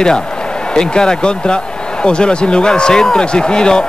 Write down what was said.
Encara contra Oyola sin lugar, centro exigido.